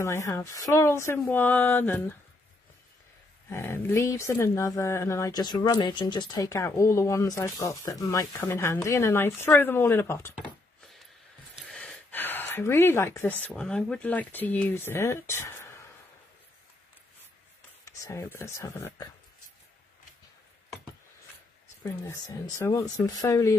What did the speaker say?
And I have florals in one and leaves in another, and then I just rummage and just take out all the ones I've got that might come in handy, and then I throw them all in a pot. I really like this one. I would like to use it. So let's have a look. Let's bring this in. So I want some foliage.